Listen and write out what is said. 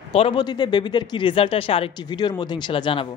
পরবর্তীতে বেবিদের কি রেজাল্ট আসে আরেকটি ভিডিওর মধ্যে ইনশাল্লাহ জানাবো।